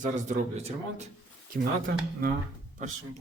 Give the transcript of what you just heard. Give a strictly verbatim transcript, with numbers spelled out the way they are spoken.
Зараз дороблюють ремонт. Кімната на першому.